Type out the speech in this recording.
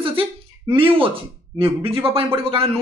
ଅଛି, ନ୍ୟୁ ଅଛି, ନ୍ୟୁ ବି ଯିବା ପାଇଁ ପଡ଼ିବ, କାରଣ।